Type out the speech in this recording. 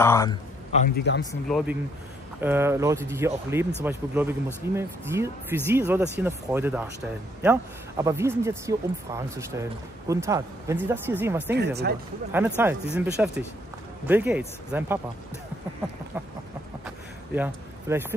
An die ganzen gläubigen Leute, die hier auch leben, zum Beispiel gläubige Muslime, für sie soll das hier eine Freude darstellen. Ja? Aber wir sind jetzt hier, um Fragen zu stellen. Guten Tag. Wenn Sie das hier sehen, was denken Sie darüber? Keine Zeit, Sie sind beschäftigt. Bill Gates, sein Papa. Ja, vielleicht.